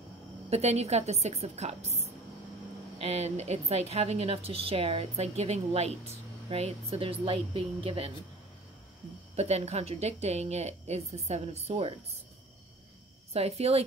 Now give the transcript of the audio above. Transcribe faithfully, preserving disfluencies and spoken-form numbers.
But then you've got the Six of Cups, and it's like having enough to share. It's like giving light, right? So there's light being given. But then contradicting it is the Seven of Swords. So I feel like